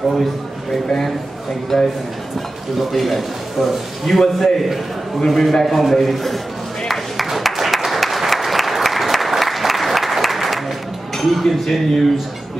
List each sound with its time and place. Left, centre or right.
0.0 s a man's voice: centre
1.7 s speech: centre
2.9 s a man's voice: centre
7.2 s applause: centre
11.1 s speech: centre